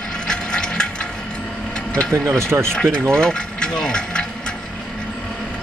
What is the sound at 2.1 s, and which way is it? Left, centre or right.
Speech, right.